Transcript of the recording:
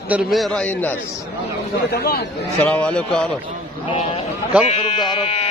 احترم رأي الناس. السلام عليكم يا عرب. كم الخروف ده يا عرب؟